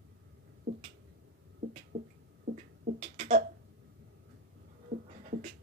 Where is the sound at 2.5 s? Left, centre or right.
Right.